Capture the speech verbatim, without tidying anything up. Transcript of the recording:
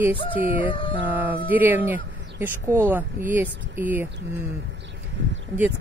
Есть и э, в деревне и школа, есть и детская.